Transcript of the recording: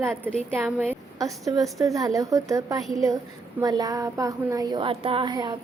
रात्री, त्यामुळे अस्तव्यस्त झालं होतं. पाहिलं मला पाहून आयो आता आहे.